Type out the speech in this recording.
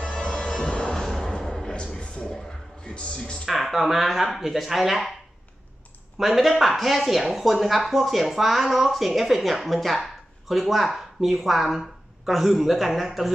As before, it seeks ต่อมาครับ เดี๋ยวจะใช้แล้ว มันไม่ได้ปรับแค่เสียงคนนะครับ พวกเสียงฟ้าร้องเสียงเอฟเฟกต์เนี่ย มันจะเขาเรียกว่ามีความกระหึ่มแล้วกันนะกระหึ่ม